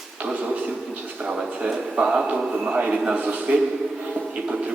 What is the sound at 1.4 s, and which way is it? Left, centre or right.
A man's voice, centre.